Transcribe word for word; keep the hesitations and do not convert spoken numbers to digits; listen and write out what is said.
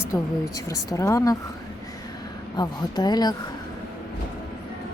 Використовують в ресторанах, а в готелях.